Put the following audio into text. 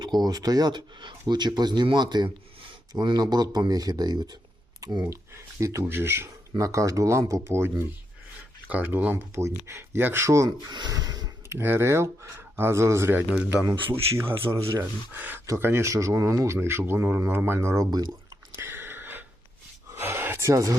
Кого стоять, лучше познімати, вони наоборот помехи дають. От. І тут же ж на кожну лампу по одній. Кожну лампу по одній. Якщо ГРЛ газорозрядно, в даному случае газорозрядно, то, звісно ж, воно нужно, і щоб воно нормально робило. Ця.